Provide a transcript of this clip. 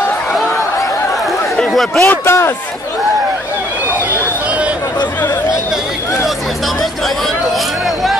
¡Hijueputas! Hay vehículos y estamos grabando.